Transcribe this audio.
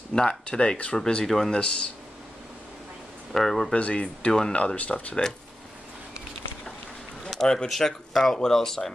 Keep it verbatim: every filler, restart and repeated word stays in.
Not today, because we're busy doing this, or we're busy doing other stuff today. All right, but check out what else I